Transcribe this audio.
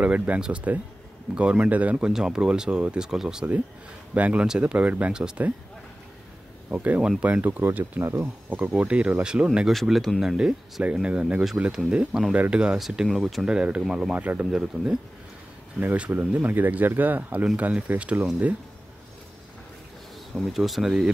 Private banks వస్తాయి. Government అయితే కానీ కొంచెం అప్రూవల్స్ తీసుకోవాల్సి వస్తుంది. బ్యాంక్ లోన్స్ అయితే ప్రైవేట్ బ్యాంక్స్ వస్తాయి. ఓకే, 1.2 క్రోర్ చెప్తున్నారు, 1 కోటి 20 లక్షలు. నెగోషియబుల్ అయితే ఉందండి, నెగోషియబుల్ అయితే ఉంది. మనం డైరెక్ట్గా సిట్టింగ్లో కూర్చుంటే డైరెక్ట్గా మళ్ళీ మాట్లాడడం జరుగుతుంది. నెగోషియబుల్ ఉంది. మనకి ఇది ఎగ్జాక్ట్గా Alvin colony face 2లో ఉంది. సో మీరు చూస్తున్నది.